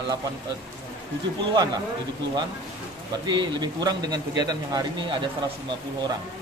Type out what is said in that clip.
70-an lah, 70-an. Berarti lebih kurang dengan kegiatan yang hari ini ada 150 orang.